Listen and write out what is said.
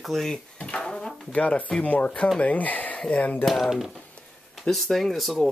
Got a few more coming, and this thing, this little